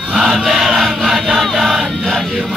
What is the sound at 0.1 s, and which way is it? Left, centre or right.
Crowd, centre.